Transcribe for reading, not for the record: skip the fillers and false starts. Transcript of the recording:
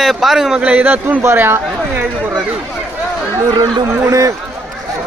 பாருங்க மக்களே, இதான் தூண் பாறையா. 1 2 3.